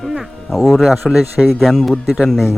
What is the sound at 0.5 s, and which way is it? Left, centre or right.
Speech, centre.